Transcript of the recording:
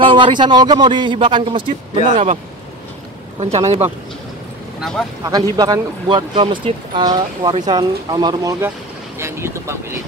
Warisan Olga mau dihibahkan ke masjid, benar nggak Bang? Rencananya Bang? Kenapa? Akan dihibahkan buat ke masjid warisan almarhum Olga? Yang di YouTube Bang Billy.